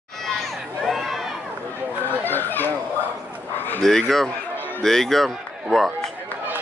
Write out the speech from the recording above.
There you go. There you go. Watch.